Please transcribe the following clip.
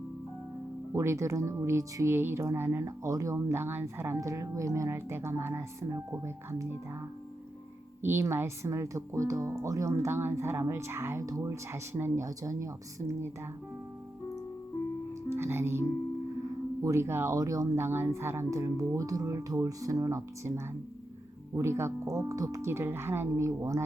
우리들은 우리 주위에 일어나는 어려움 당한 사람들을 외면할 때가 많았음을 고백합니다. 이 말씀을 듣고도 어려움 당한 사람을 잘 도울 자신은 여전히 없습니다. 하나님, 우리가 어려움 당한 사람들 모두를 도울 수는 없지만 우리가 꼭 돕기를 하나님이 원하시는